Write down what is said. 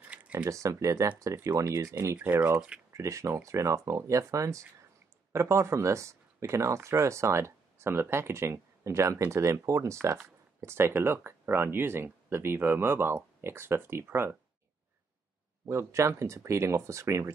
and just simply adapt it if you want to use any pair of traditional 3.5mm earphones. But apart from this, we can now throw aside some of the packaging and jump into the important stuff. Let's take a look around using the Vivomobile X50 Pro. We'll jump into peeling off the screen.